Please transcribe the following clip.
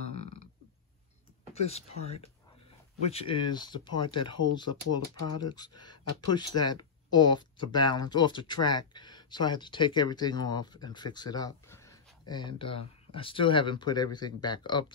This part, which is the part that holds up all the products, I pushed that off the balance, off the track, so I had to take everything off and fix it up. And I still haven't put everything back up.